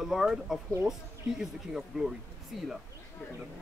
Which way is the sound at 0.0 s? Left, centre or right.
Centre.